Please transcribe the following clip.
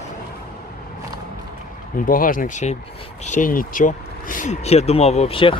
Багажник ще й нічого. Я думав, вообще.